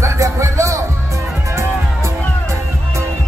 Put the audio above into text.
¿Están de acuerdo?